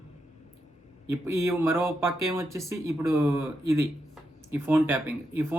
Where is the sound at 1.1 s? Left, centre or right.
Centre.